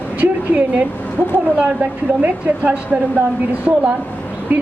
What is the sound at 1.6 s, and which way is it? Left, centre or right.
A woman's voice, right.